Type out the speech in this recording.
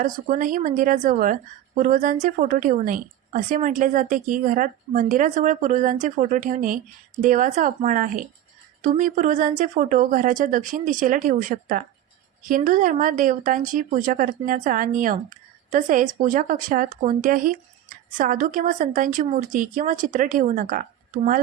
चुकूनही मंदिराजवळ पूर्वजांचे फोटो ठेवू नये. असे म्हटले जाते की घरात मंदिराजवळ पूर्वजांचे फोटो ठेवणे देवाचा अपमान आहे. तुम्ही पूर्वजांचे फोटो घराच्या दक्षिण दिशेला ठेवू शकता. हिंदू धर्मात देवतांची पूजा करण्याचा नियम तसेच पूजा कक्षात कोणत्याही साधू किंवा संतांची मूर्ती किंवा चित्र ठेवू नका. तुम्हाला.